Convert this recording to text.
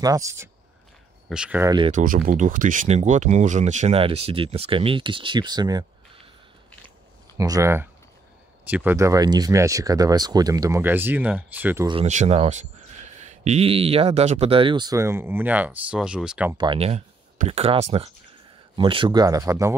16. В Йошкар-Оле это уже был 2000 год. Мы уже начинали сидеть на скамейке с чипсами. Уже типа давай не в мячик, а давай сходим до магазина. Все это уже начиналось. И я даже подарил своим... У меня сложилась компания прекрасных мальчуганов. Одного